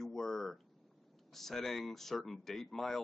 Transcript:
Were setting certain date milestones.